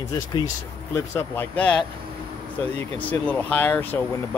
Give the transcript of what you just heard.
This piece flips up like that so that you can sit a little higher, so when the